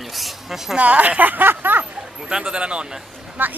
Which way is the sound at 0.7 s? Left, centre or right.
Right.